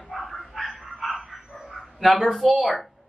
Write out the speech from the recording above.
Number 4.